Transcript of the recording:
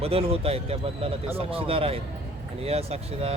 बदल होत आहेत त्या बदलाला ते साक्षीदार आहेत आणि या साक्षीदार.